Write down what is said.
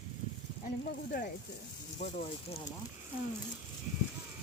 आणि मग उधळायचं. बडवायचं ह्याला.